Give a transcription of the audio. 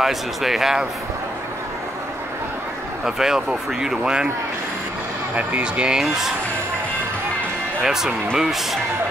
Prizes they have available for you to win at these games. They have some moose.